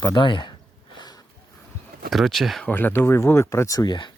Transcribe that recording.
Падає. Коротше, оглядовий вулик працює.